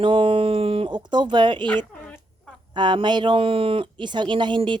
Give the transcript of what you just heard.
Nung October 8, mayroong isang inahin dito.